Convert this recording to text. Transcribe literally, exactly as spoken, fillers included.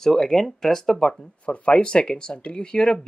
So again, press the button for five seconds until you hear a beep.